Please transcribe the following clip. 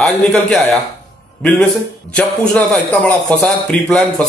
आज निकल के आया बिल में से। जब पूछना था इतना बड़ा फसाद, प्री प्लान।